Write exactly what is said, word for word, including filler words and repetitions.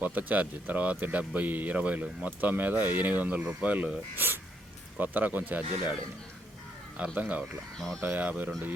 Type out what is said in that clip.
కొత్త ఛార్జ్, తర్వాత డెబ్బై ఇరవైలు, మొత్తం మీద ఎనిమిది వందల రూపాయలు కొత్త రకం ఛార్జీలు యాడ్ అయినాయి. అర్థం కావట్లే. నూట యాభై రెండు.